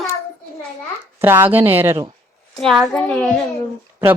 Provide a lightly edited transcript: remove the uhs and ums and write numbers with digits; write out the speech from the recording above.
త్రాగనేరరు. త్రాగనేరరు.